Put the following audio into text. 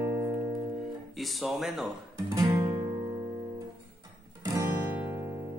E Sol menor.